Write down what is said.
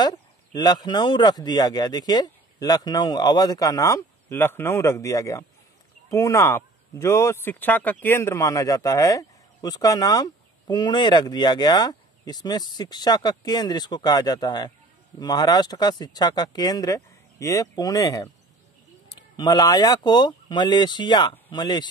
लखनऊ रख दिया गया। देखिए लखनऊ, अवध का नाम लखनऊ रख दिया गया। पूना जो शिक्षा का केंद्र माना जाता है उसका नाम पुणे रख दिया गया। इसमें शिक्षा का केंद्र इसको कहा जाता है, महाराष्ट्र का शिक्षा का केंद्र ये पुणे है। मलाया को मलेशिया।